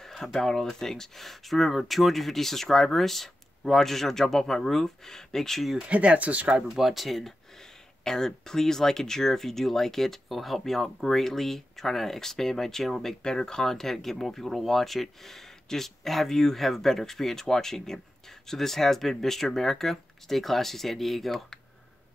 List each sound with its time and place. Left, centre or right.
0.0 s speech: centre
5.9 s speech: right
6.7 s speech: centre
8.0 s speech: centre